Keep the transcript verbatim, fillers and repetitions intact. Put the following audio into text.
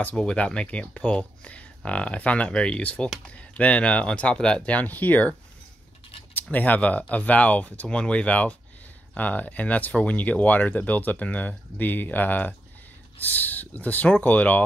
Possible without making it pull. Uh, I found that very useful. Then uh, on top of that, down here, they have a, a valve. It's a one-way valve, uh, and that's for when you get water that builds up in the, the, uh, the snorkel at all.